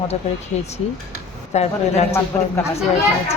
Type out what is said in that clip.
মজা করে খেয়েছি। তারপরে লাঞ্চের পর মিষ্টি।